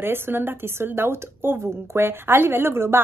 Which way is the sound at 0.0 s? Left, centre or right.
Right.